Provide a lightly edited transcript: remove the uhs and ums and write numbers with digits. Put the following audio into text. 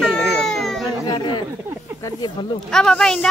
करजे भलो। आ बाबा इंदा।